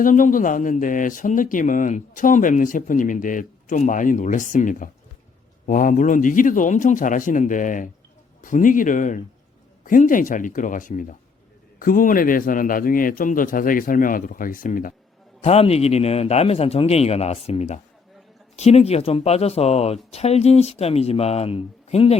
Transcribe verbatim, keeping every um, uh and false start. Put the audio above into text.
점 정도 나왔는데 첫 느낌은 처음 뵙는 셰프님인데 좀 많이 놀랐습니다. 와, 물론 니기리도 엄청 잘하시는데 분위기를 굉장히 잘 이끌어 가십니다. 그 부분에 대해서는 나중에 좀 더 자세하게 설명하도록 하겠습니다. 다음 니기리는 남해산 전갱이가 나왔습니다. 기름기가 좀 빠져서 찰진 식감이지만 굉장히